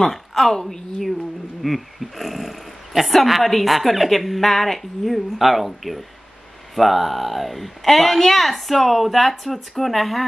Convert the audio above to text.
Oh, you. Somebody's gonna get mad at you. I don't give a five. And yeah, so that's what's gonna happen.